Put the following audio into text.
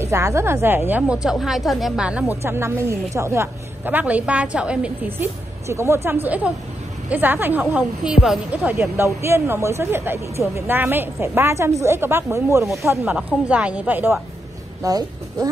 Giá rất là rẻ nhé, một chậu hai thân em bán là 150.000 một chậu thôi ạ. Các bác lấy 3 chậu em miễn phí ship, chỉ có 150 thôi. Cái giá thành hậu hồng khi vào những cái thời điểm đầu tiên nó mới xuất hiện tại thị trường Việt Nam ấy, phải 350 các bác mới mua được một thân mà nó không dài như vậy đâu ạ. Đấy, cứ.